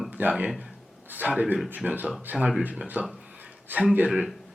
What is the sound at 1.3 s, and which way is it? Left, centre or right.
Speech, right.